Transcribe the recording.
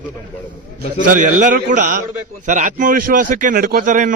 ನಮ್ಗೆ ಬಹಳ ಮುಖ್ಯ. ಸರ್, ಎಲ್ಲರೂ ಕೂಡ ಸರ್ ಆತ್ಮವಿಶ್ವಾಸಕ್ಕೆ ನಡ್ಕೋತಾರೆ.